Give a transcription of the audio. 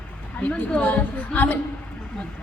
ಹನುಮಂತು ಅವರೇ. ಆಮೇಲೆ.